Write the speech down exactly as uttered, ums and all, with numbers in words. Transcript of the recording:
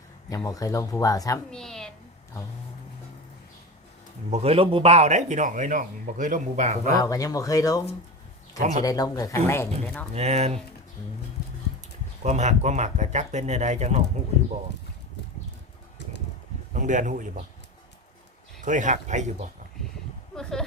ยังบ่เคยลมผู้บ่าวซ้ำ แม่น อ๋อ บ่เคยล้มผู้บ่าวได้พี่น้องเอ้ยน้องบ่เคยล้มผู้บ่าว ผู้บ่าวก็ยังบ่เคยลมคันสิได้ลมก็ครั้งแรกนี่เลยเนาะ แม่น อืม ความหักความหมักก็จักเป็นแนวใดจักน้องฮู้อยู่บ่น้องเดือนฮู้อยู่บ่เคยหักไผอยู่บ่ บ่เค